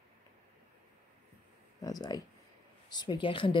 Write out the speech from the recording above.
Daar is hy. So jy gaan dit